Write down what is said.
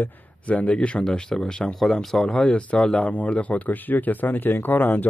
زندگیشون داشته باشم. خودم سال‌های سال در مورد خودکشی و کسانی که این کار رو انجام.